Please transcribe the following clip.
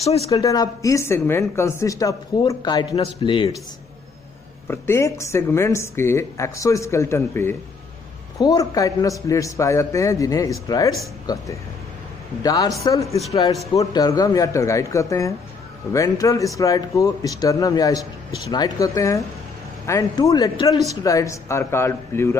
Exoskeleton of each segment consist of 4 chitinous plates. प्रत्येक segments के exoskeleton पे 4 chitinous plates पाए जाते हैं जिन्हें स्क्राइड्स कहते हैं। डार्सल स्क्राइड्स को टर्गम या टर्गाइट कहते हैं, वेंट्रल स्क्राइड को स्टर्नम या स्टर्नाइट कहते हैं, and 2 lateral sclerites are called pleura.